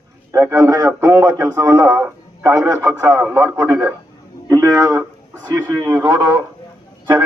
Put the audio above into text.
ಯಾಕಂದ್ರೆ ತುಂಬಾ ಕೆಲಸವನ್ನ ಕಾಂಗ್ರೆಸ್ ಪಕ್ಷ ಮಾಡಿಕೊಟ್ಟಿದೆ. ಇಲ್ಲಿ CC road.